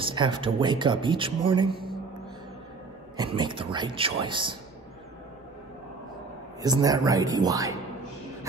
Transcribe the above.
Have to wake up each morning and make the right choice. Isn't that right, EY?